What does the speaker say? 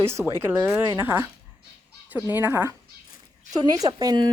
สวยๆกันเลยนะคะ ชุดนี้นะคะ ชุดนี้จะเป็น